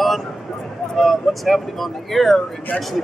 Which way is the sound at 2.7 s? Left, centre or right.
Left.